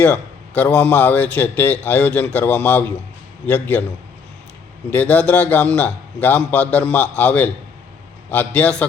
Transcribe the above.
કરવામાં આવે છે તે આયોજન કરવામાં આવ્યું યજ્ઞનું. દેદાદરા ગામના ગામ પાદરમાં આવેલ આદ્યાશક્તિ.